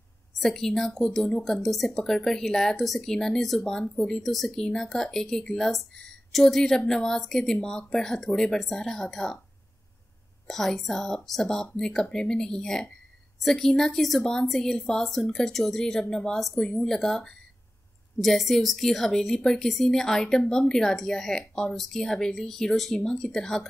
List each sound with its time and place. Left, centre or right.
0.4 s speech: centre
4.2 s speech: centre
10.4 s a woman's voice: centre